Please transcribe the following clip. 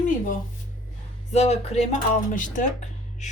Mi bu? Zava kremi almıştık.